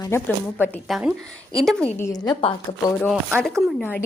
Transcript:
Promo பற்றி தான் இந்த வீடியோவில் பார்க்க போகிறோம். அதுக்கு முன்னாடி